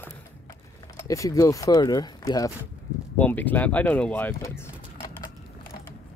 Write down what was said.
If you go further, you have one big lamp. I don't know why, but.